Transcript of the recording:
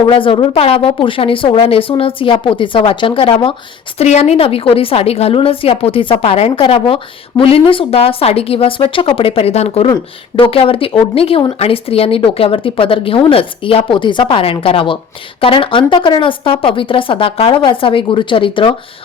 सोवळा जरूर पाळावं. पुरुषांनी सोवळा नेसूनच या पोथीचं वाचन करावं. स्त्रियांनी नवी कोरी साडी घालूनच या पोथीचं पारायण करावं. मुलींनी सुद्धा साडी किंवा स्वच्छ कपडे परिधान करून डोक्यावरती ओढणी घेऊन आणि स्त्रियांनी डोक्यावरती पदर घेऊनच या पोथीचं पारायण करावं. कारण अंतकरण असता पवित्र सदाकाळ वाचावे गुरुचरित्र.